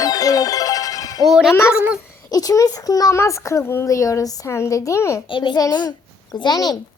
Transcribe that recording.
Evet. O rekorumuz. İçimiz namaz kılıyoruz hem de, değil mi? Evet. Kuzenim. Kuzenim.